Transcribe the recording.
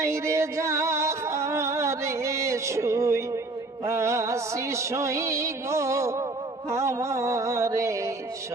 রে যাহারে শুই পাশি সই গো আমারে।